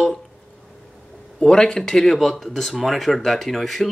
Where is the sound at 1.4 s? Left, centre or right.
Centre.